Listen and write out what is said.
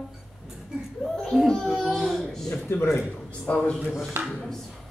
Nie w tym ręku. Stałeś w niewłaściwym miejscu.